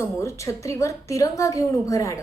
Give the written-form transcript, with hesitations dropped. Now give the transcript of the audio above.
समोर छत्रीवर तिरंगा घेऊन उभं राहणं.